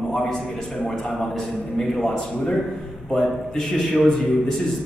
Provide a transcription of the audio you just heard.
I'm obviously going to spend more time on this and make it a lot smoother, but this just shows you, this is